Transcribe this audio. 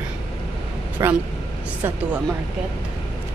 From Sattua Market.